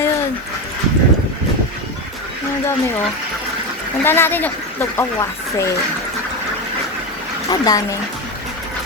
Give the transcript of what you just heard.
Ayun. Ang dami oh. Punta natin yung itlog awase. Ang dami.